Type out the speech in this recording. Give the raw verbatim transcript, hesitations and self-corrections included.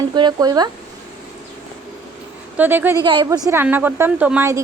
করে কইবা। তো দেখো, এদিকে আই পড়ছি রান্না করতাম, তো মা এদিকে।